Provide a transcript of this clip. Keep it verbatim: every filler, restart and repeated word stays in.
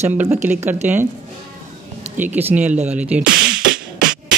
Sample पर click करते हैं, एक स्नेल लगा लेते हैं, ठीक है।